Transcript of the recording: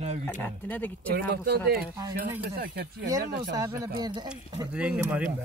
Alaaddin'e de gidecek ha bu sırada. Irmaktan değil. Mesela kepçe Yerim olsa böyle bir yerde. Hadi yengem arayayım ben.